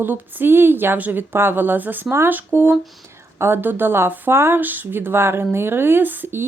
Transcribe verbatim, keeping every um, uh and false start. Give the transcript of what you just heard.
Голубці я вже відправила засмажку, додала фарш, відварений рис і